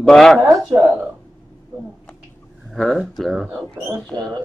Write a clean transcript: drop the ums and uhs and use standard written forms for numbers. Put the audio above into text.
Box. Patch auto. Huh? No. No patch auto.